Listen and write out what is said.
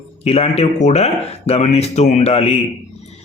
ఇలాంటివి కూడా గమనిస్తూ ఉండాలి.